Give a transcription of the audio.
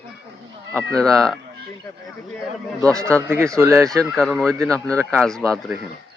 আপনারা 10টার দিকে চলে আসেন, কারণ ওই দিন আপনারা কাজ বাদ রেখেন।